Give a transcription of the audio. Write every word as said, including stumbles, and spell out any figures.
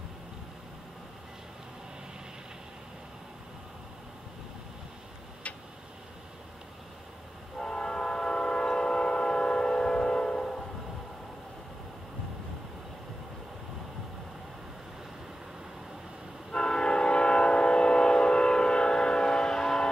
(no speech)